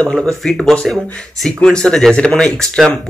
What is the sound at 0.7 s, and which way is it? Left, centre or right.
Speech, centre.